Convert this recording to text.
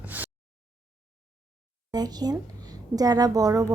দেখেন যারা বড়।